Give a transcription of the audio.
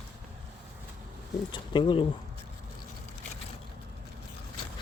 참 된 거죠 뭐.